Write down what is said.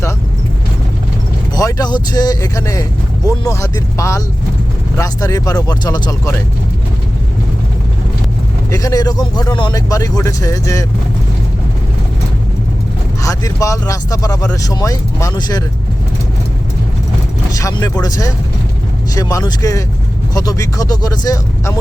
ভয়টা হচ্ছে এখানে বন্য হাতির পাল রাস্তার এপার ওপার চলাচল করে। এখানে এরকম ঘটনা অনেকবারই ঘটেছে যে হাতির পাল রাস্তা পারাপারের সময় মানুষের সামনে পড়েছে, সে মানুষকে ক্ষতবিক্ষত করেছে। এমন।